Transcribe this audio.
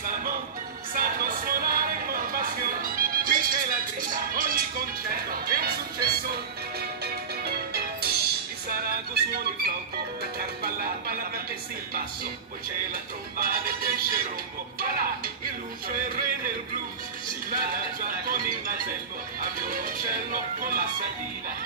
Sanno suonare con passione, qui c'è la grida, ogni concerto è un successo. Il sarago suona il flauto, la carpa l'arpa, la platessa il basso, poi c'è la tromba del pesce rombo, voilà, il lucio è il re del blues, la raggia con il nasello, a violoncello con la sardina.